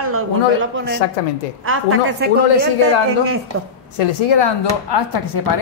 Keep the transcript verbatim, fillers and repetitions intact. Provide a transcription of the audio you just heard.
Uno, exactamente. uno, Hasta que se uno le sigue dando, en esto. Se le sigue dando hasta que se parezca.